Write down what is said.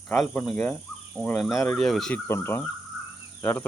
கால் பண்ணுங்கள், உங்களை நேரடியாக விசிட் பண்ணுறோம். இடத்த.